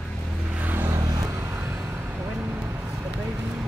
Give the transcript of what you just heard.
When the baby.